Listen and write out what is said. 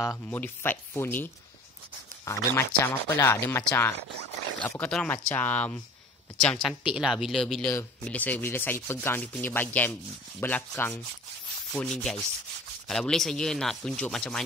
Modified phone ni. Dia macam apalah, dia macam apa kata orang, macam cantik lah bila saya pegang dia punya bahagian belakang phone ni, guys. Kalau boleh saya nak tunjuk macam mana.